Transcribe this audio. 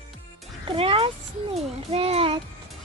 Красный red.